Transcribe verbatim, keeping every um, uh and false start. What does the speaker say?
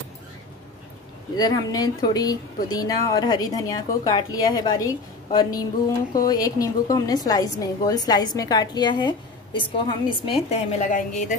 इधर हमने थोड़ी पुदीना और हरी धनिया को काट लिया है बारीक, और नींबू को, एक नींबू को हमने स्लाइस में, गोल स्लाइस में काट लिया है। इसको हम इसमें तह में लगाएंगे। इधर।